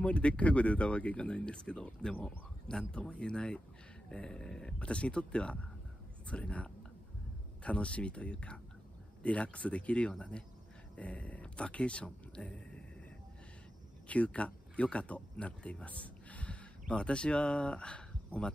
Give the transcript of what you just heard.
まりでっかい声で歌うわけいかないんですけど、でも何とも言えない、私にとってはそれが楽しみというか、リラックスできるようなね、バケーション、休暇、余暇となっています。私はもう